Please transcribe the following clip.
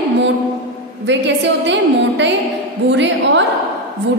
वे कैसे होते हैं? मोटे, भूरे और।